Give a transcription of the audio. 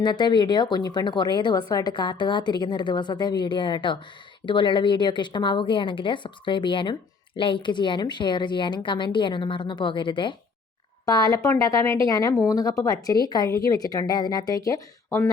ഇന്നത്തെ വീഡിയോ കുഞ്ഞിപ്പെണ്ണ് കുറേ ദിവസമായിട്ട് കാത്തിരിക്കുന്ന ഒരു ദിവസത്തെ വീഡിയോ കേട്ടോ. ഇതുപോലെയുള്ള വീഡിയോ ഒക്കെ ഇഷ്ടമാവുകയാണെങ്കിൽ സബ്സ്ക്രൈബ് ചെയ്യാനും ലൈക്ക് ചെയ്യാനും ഷെയർ ചെയ്യാനും കമൻറ്റ് ചെയ്യാനൊന്നും മറന്നു പോകരുതേ. പാലപ്പം ഉണ്ടാക്കാൻ വേണ്ടി ഞാൻ 3 കപ്പ് പച്ചരി കഴുകി വെച്ചിട്ടുണ്ട്. അതിനകത്തേക്ക് 1.5